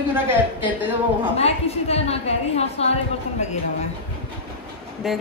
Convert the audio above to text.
ना कहते थे वो वहाँ। मैं किसी तरह ना कह रही, यहाँ सारे बर्तन लगे रहे हैं। देख।